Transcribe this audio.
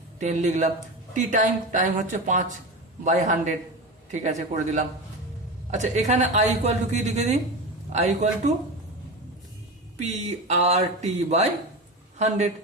10 লিখলাম। Tea time, time হচ্ছে 5 by 100, ঠিক আছে, করে দিলাম। আচ্ছা, এখানে I equal to কি লিখে দিই? I equal to PRT by 100।